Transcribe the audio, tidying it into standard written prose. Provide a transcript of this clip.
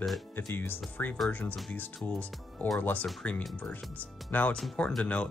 Bit if you use the free versions of these tools or lesser premium versions. Now, it's important to note